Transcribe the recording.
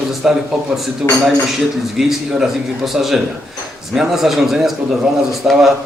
Pozostałych opłat z tytułu najmu świetlic wiejskich oraz ich wyposażenia. Zmiana zarządzenia spowodowana została